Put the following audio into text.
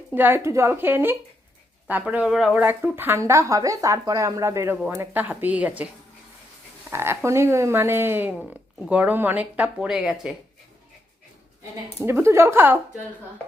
যা একটু জল খেয়ে নি, তারপরে ওরা ওরা একটু ঠান্ডা হবে, তারপরে আমরা বেরোবো। অনেকটা হাঁপিয়ে গেছে এখনই, মানে গরম অনেকটা পড়ে গেছে। তুই জল খাও। জল খা।